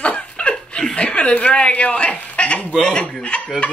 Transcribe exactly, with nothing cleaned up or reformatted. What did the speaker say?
They finna drag your ass. You bogus.